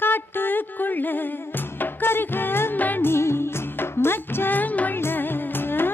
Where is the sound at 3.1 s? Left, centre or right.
Left.